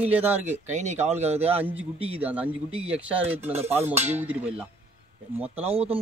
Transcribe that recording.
தான் இருக்குது. கைனி காவலுக்காக 5 குட்டிக்குது. அந்த 5 குட்டிக்கு எக்ஸ்ட்ரா எடுத்துன்னு அந்த பால் மொத்தத்தையும் ஊற்றிட்டு போயிடலாம். மொத்தம்லாம் ஊற்ற.